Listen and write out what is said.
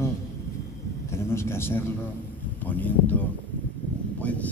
Tenemos que hacerlo poniendo un buen